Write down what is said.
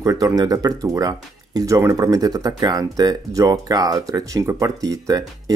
Quel torneo d'apertura il giovane promettente attaccante gioca altre 5 partite e